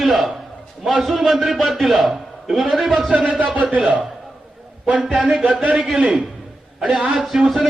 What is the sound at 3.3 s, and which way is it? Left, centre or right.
Speech, right.